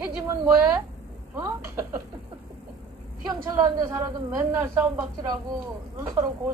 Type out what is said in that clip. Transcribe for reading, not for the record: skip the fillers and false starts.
해지면 뭐해? 어? 휘영철 나는 데 살아도 맨날 싸움박질하고 서로.